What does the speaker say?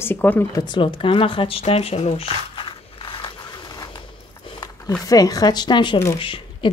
סיכות מתפצלות. כמה? 1, 2, 3. יפה, 1, 2, 3. את